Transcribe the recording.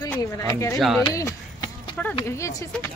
हम जा रहे हैं। थोड़ा दिखाइए अच्छे से।